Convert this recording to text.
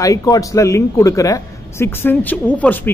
ஐகார்ட்ஸில் link கொடுக்குறேன். 6 inch woofer speaker.